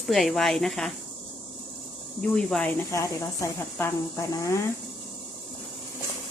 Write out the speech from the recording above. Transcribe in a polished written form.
เปื่อยไวนะคะ ยุ่ยไวนะคะ เดี๋ยวเราใส่ผักปังไปนะ